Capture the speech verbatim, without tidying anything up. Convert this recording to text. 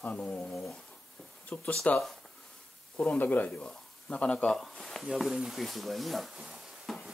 あのー、ちょっとした転んだぐらいではなかなか破れにくい素材になっています。